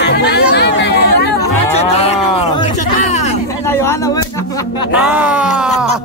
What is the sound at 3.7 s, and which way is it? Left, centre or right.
Speech, centre.